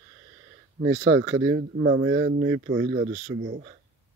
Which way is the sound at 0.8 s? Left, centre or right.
Right.